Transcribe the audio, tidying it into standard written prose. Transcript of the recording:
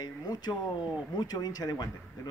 Mucho, mucho hincha de Wander.